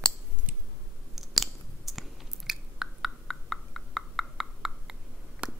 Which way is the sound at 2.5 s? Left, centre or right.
Centre.